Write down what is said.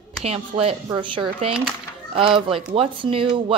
pamphlet brochure thing of like what's new, what